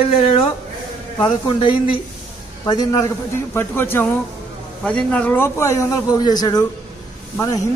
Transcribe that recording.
బయలుదేరాడో 11 అయింది, 10:30కు పట్టుకొచ్చాము. 10:30 లోపు 500 పోగు చేశాడు. మన.